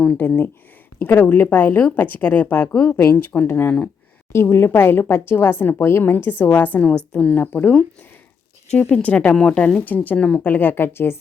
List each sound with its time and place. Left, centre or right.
0.2 s speech: left
8.9 s speech: centre